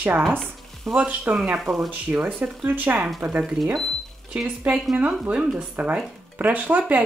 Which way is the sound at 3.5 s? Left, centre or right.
Centre.